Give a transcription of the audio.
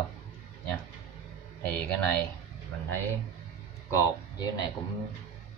Nha. Thì cái này mình thấy cột với cái này cũng.